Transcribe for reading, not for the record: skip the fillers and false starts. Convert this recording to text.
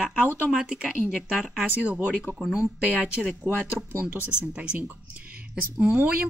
Automática inyectar ácido bórico con un pH de 4.65. Es muy